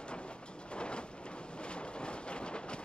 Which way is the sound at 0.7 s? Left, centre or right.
Left.